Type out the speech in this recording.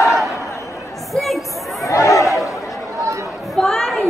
6, 5.